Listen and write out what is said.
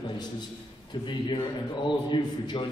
Places to be here, and all of you for joining.